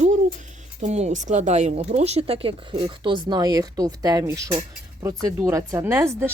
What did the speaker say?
Тому складаємо гроші, так як хто знає, хто в темі, що процедура ця не з.